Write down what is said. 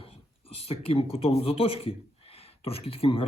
З таким кутом заточки, трошки таким.